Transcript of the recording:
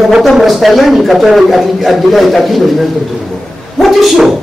Вот том расстоянии, которое отделяет один элемент от другого. Вот и все.